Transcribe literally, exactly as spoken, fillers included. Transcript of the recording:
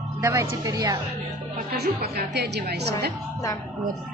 Давай теперь я покажу пока, а ты одевайся, Давай. Да? Да. Вот.